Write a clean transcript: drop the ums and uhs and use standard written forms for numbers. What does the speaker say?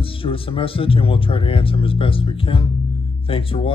Shoot us a message and we'll try to answer them as best we can. Thanks for watching.